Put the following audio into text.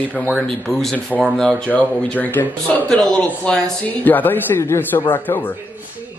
And we're gonna be boozing for him though. Joe, what we drinking? Something a little classy. Yeah, I thought you said you're doing Sober October.